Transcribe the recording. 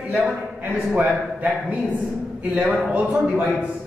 11m square, that means 11 also divides.